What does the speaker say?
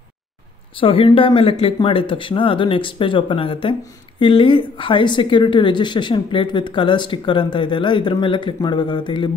So Hyundai ಮೇಲೆ click ಮಾಡಿದ ತಕ್ಷಣ ಅದು next page open ಆಗುತ್ತೆ. ಇಲ್ಲಿ high security registration plate with colour sticker ಅಂತ ಇದೆಯಲ್ಲ, ಇದ್ರ ಮೇಲೆ ಕ್ಲಿಕ್ ಮಾಡಬೇಕಾಗುತ್ತೆ. ಇಲ್ಲಿ.